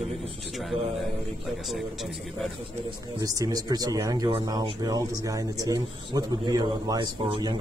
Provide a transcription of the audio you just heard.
To try and do that, like I said, continue to get better. This team is pretty young. You are now the oldest guy in the team. What would be your advice for young